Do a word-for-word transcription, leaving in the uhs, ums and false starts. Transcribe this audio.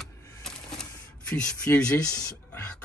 A few fuses.